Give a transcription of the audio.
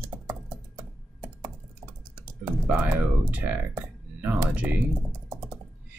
Biotechnology.